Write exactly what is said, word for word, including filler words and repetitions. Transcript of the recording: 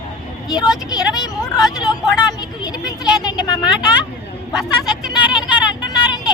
ఈ రోజుకి ఇరవై మూడు రోజులు కూడా మీకు వినిపించలేదండి మా మాట. బొత్స సత్యనారాయణ గారు అంటున్నారండి.